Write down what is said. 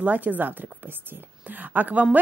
Злате завтрак в постель. Аквамен.